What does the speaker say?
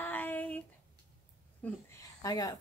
I got